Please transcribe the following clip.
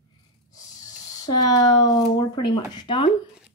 So we're pretty much done.